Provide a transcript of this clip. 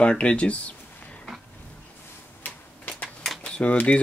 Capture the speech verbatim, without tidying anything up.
Cartridges. So these